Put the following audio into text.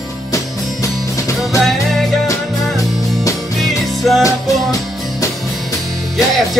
Vägarna visar bort. Gräs.